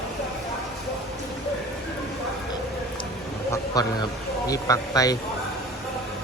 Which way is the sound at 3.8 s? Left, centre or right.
Centre.